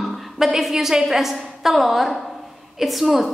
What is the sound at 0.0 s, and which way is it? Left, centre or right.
A woman's voice, centre.